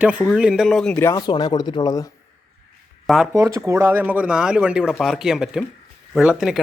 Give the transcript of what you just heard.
Full ഇന്റർലോക്കും ഗ്രാസുമാണ് കൊടുത്തിട്ടുള്ളത്. Car porch കൂടാതെ നമുക്കൊരു 4 വണ്ടി ഇവിടെ പാർക്ക് ചെയ്യാൻ പറ്റും. വെള്ളത്തിന്.